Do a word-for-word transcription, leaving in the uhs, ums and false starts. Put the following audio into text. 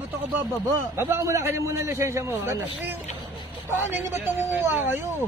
Ba't ako bababa? Baba ka muna, kanya muna ang lisensya mo. Ano? Dapat eh, paano niyo ba't nangunguha kayo?